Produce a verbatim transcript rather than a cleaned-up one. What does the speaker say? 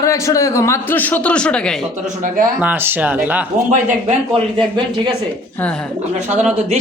আরো একশো টাকা কম, মাত্র সতেরোশো টাকায়। সতেরোশো টাকা। মাশাআল্লাহ। বোম্বাই দেখবেন, কোয়ালিটি দেখবেন, ঠিক আছে? হ্যাঁ হ্যাঁ। আমরা সাধারণত।